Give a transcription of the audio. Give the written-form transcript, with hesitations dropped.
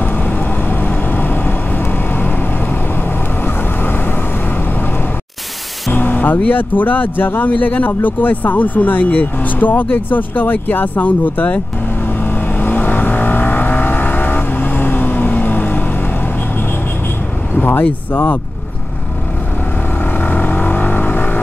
अभी यार थोड़ा जगह मिलेगा ना आप लोग को भाई साउंड सुनाएंगे। स्टॉक एग्जॉस्ट का भाई क्या साउंड होता है भाई साहब।